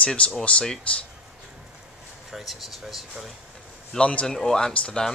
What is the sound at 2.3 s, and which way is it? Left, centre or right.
Speech, centre.